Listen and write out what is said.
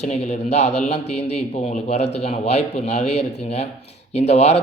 பிரச்சனைகள் இருந்தால் அதெல்லாம் தீர்ந்து இப்போ உங்களுக்கு வரத்துக்கான வாய்ப்பு நிறைய இருக்குங்க. இந்த வார.